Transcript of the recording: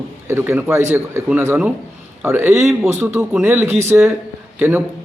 এইটো কেনেকুৱা আহিছে একো নাজানো। আৰু এই বস্তুটো কোনে লিখিছে, কেনে।